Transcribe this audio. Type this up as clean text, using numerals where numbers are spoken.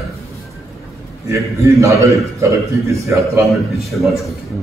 एक भी नागरिक तरक्की की इस यात्रा में पीछे न छूटे।